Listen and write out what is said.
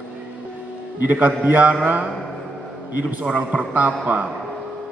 Di dekat biara hidup seorang pertapa.